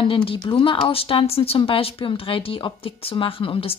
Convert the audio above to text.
Denn die Blume ausstanzen zum Beispiel, um 3D-Optik zu machen, um das